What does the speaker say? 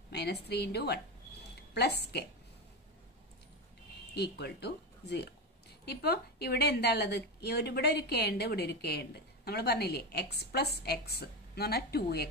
Minus 3 into 1 plus k equal to 0. ഇപ്പോൾ ഇവിടെ എന്താ ഉള്ളത്? ഇവിടെ ഒരു കെ ഉണ്ട്, ഇവിടെ ഒരു കെ ഉണ്ട്. നമ്മൾ പറഞ്ഞില്ലേ, X plus X എന്ന് പറഞ്ഞാൽ ടു.